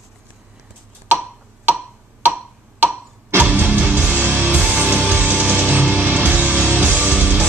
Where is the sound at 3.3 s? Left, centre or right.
Right.